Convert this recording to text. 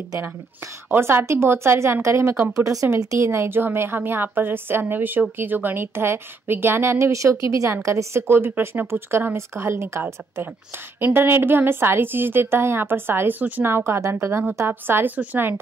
देना है। और साथ ही बहुत सारी जानकारी हमें कंप्यूटर से मिलती है नहीं, जो हमें हम यहाँ पर अन्य विषयों की जो गणित है, विज्ञान है, अन्य विषयों की भी जानकारी, इससे कोई भी प्रश्न पूछकर हम इसका हल निकाल सकते हैं। इंटरनेट भी हमें सारी चीज़ें देता है, यहाँ पर सारी सूचनाओं का आदान प्रदान होता है। आप सारी सूचना।